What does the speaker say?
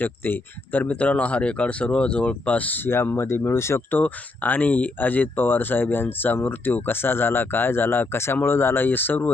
शकते. तर मित्रांनो, हा रेकॉर्ड सर्व जवळपास यामध्ये मिळू शकतो आणि अजित पवार साहेब यांचा मृत्यू कसा झाला, काय झाला, कशामुळं झाला, हे सर्व.